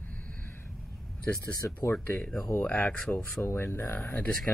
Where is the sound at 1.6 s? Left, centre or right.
Left.